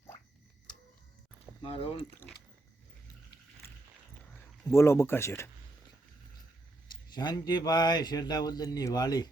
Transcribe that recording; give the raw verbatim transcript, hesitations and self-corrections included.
બોલો બકા શેઠ. શાંતિભાઈ શેઠાવદરની વાળી.